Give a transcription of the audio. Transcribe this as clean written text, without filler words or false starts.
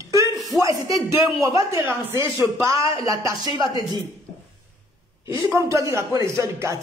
Une fois, et c'était 2 mois, va te renseigner, je pas, l'attaché, il va te dire. Juste comme toi qui racontes l'histoire du quartier.